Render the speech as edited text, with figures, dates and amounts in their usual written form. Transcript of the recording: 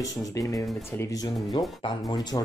Biliyorsunuz benim evimde televizyonum yok. Ben monitör